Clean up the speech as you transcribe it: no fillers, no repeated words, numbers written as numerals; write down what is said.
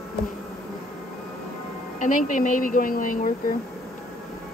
I think they may be going laying worker.